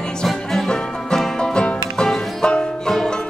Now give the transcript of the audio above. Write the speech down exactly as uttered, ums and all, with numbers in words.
From heaven. You're